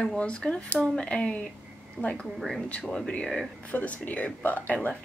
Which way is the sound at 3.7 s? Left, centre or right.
Left.